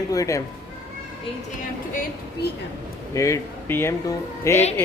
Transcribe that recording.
To 8 AM. 8 AM to 8 PM. 8 PM to 8.